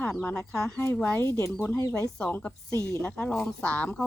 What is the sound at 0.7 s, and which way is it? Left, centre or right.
Speech, left.